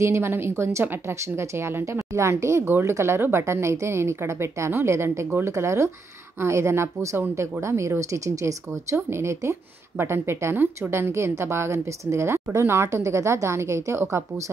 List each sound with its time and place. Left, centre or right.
0.0 s speech: right